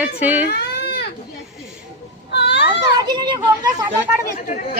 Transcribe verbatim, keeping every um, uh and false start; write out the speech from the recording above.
গেছে। আমি তো ভাবছিলাম যে গঙ্গায় সাঁতার কাটবে একটু।